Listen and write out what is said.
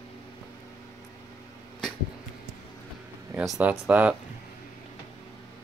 I guess that's that.